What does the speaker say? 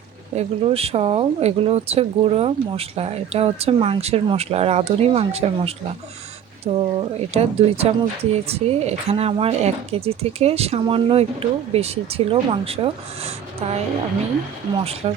এগুলো হচ্ছে গুঁড়ো মশলা। এটা হচ্ছে মাংসের মশলা, রাঁধুনি মাংসের মশলা। তো এটা 2 চামচ দিয়েছি। এখানে আমার 1 কেজি থেকে সামান্য একটু বেশি ছিল মাংস, তাই আমি মশলার।